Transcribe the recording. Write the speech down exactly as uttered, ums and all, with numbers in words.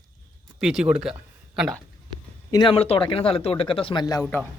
പീച്ചി കൊടുക്കുക. കണ്ട, ഇനി നമ്മൾ തുടയ്ക്കുന്ന സ്ഥലത്ത് കൊടുക്കാത്ത സ്മെല്ലാവും കേട്ടോ.